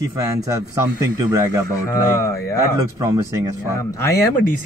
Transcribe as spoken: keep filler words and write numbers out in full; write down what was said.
Fans have something to brag about. Like, Ah, yeah. that looks promising as fuck. Yeah, I am a D C.